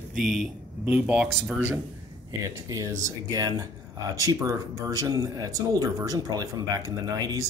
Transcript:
The blue box version. It is, again, a cheaper version. It's an older version, probably from back in the 90s.